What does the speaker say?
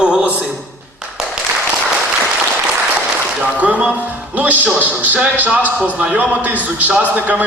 Оголосив. Дякуємо. Ну що ж, вже час познайомитись з учасниками.